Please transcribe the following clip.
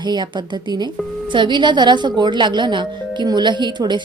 या पद्धतीने. चवीला जरासं गोड लागलं ना की मुलंही थोडेसे.